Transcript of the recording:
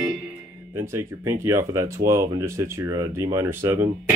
Then take your pinky off of that 12 and just hit your D minor 7.